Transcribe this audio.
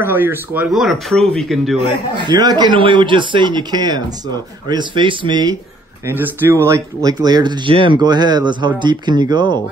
How you're squatting. We want to prove you can do it. You're not getting away with just saying you can. So, or just face me and just do like later at the gym. Go ahead. How deep can you go?